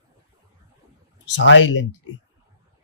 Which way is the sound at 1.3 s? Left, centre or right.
Left.